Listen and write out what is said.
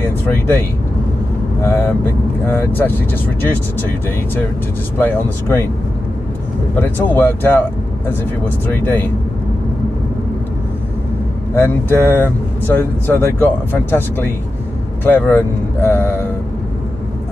In 3D. It's actually just reduced to 2D to display it on the screen. But it's all worked out as if it was 3D. And so they've got a fantastically clever and